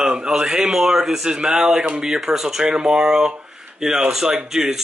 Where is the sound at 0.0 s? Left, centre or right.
Right.